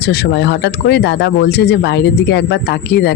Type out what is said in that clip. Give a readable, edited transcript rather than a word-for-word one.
সবাই? হঠাৎ করে দাদা বলছে যে বাইরের দিকে একবার তাকিয়ে দেখ।